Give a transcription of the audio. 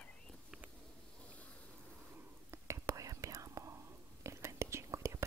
E poi abbiamo il 25 di aprile.